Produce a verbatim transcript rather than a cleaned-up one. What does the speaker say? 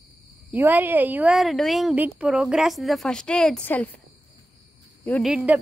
You are you are doing big progress the first day itself. You did the.